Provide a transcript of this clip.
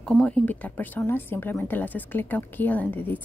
Cómo invitar personas, simplemente le haces clic aquí donde dice.